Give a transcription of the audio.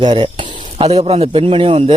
அதுக்கப்புறம் அந்த பெண்மணியும் வந்து